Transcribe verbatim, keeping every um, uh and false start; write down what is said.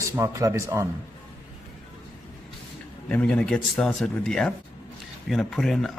Smart Club is on. Then we're gonna get started with the app. We're gonna put in